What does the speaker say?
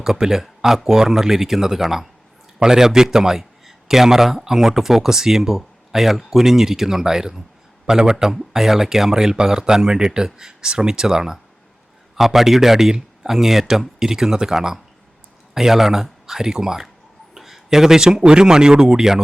കപ്പിൽ ആ കോർണറിലിരിക്കുന്നത് കാണാം. വളരെ അവ്യക്തമായി ക്യാമറ അങ്ങോട്ട് ഫോക്കസ് ചെയ്യുമ്പോൾ അയാൾ കുനിഞ്ഞിരിക്കുന്നുണ്ടായിരുന്നു. പലവട്ടം അയാളെ ക്യാമറയിൽ പകർത്താൻ വേണ്ടിയിട്ട് ശ്രമിച്ചതാണ്. ആ പടിയുടെ അടിയിൽ അങ്ങേയറ്റം ഇരിക്കുന്നത് കാണാം. അയാളാണ് ഹരികുമാർ. ഏകദേശം 1 മണിയോടുകൂടിയാണ്.